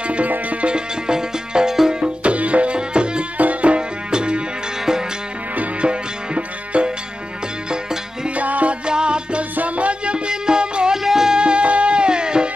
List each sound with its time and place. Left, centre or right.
0.0 s music: right
0.7 s music: right
2.2 s music: right
3.3 s music: right
3.7 s music: right
5.8 s music: right
8.4 s music: right
8.8 s music: right
9.7 s music: right
10.1 s music: right
11.0 s music: centre
11.3 s music: right